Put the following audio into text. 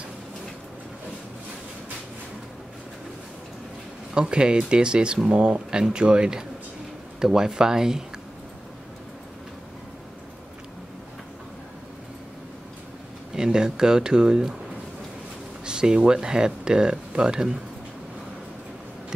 Okay, this is more Android, the Wi-Fi. And go to see what have the bottom.